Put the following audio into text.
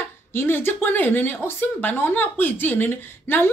Ị na-ejekwa na-enene? Ọ sị mba, na ọ na-akwa eji enene na.